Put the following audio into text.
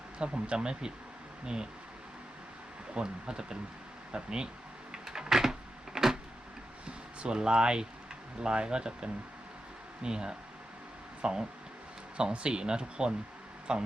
ถ้าผมจำไม่ผิดนี่ ทุกคนก็จะเป็นแบบนี้ ส่วนลายก็จะเป็น นี่ฮะ สองสีนะทุกคนฝั่ง